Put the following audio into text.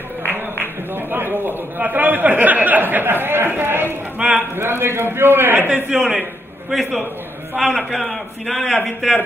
No, la trovi. Ma grande campione! Attenzione, questo fa una finale a Viterbo.